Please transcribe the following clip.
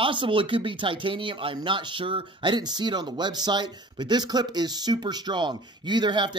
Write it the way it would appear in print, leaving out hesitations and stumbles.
Possible it could be titanium. I'm not sure. I didn't see it on the website, but this clip is super strong. You either have to